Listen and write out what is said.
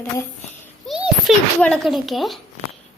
ಈ ಫ್ರಿಜ್ ಒಳಗಡೆಗೆ.